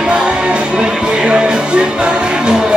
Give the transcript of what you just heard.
ไหมและเปลี่ยนใช่ไหม